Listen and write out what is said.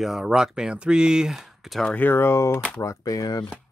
Rock Band 3, Guitar Hero, Rock Band.